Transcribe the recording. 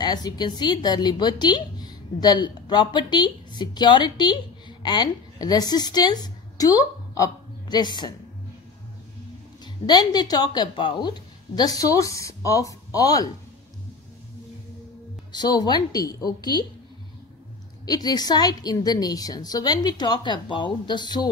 As you can see, the liberty, the property, security and resistance to oppression. Then they talk about the source of all sovereignty, okay? It resides in the nation. So when we talk about the source